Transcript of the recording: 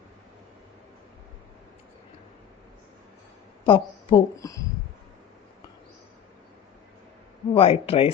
పప్పు, white rice.